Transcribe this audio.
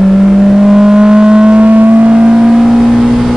(no speech)